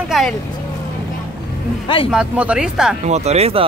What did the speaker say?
El Ay. Motorista. Motorista.